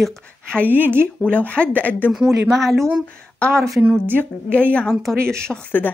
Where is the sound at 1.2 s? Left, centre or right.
Left.